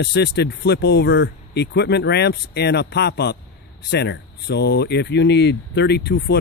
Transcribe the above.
Assisted flip over equipment ramps and a pop-up center. So if you need 32-foot